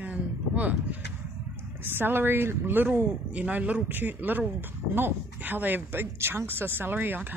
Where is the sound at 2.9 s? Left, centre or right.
Right.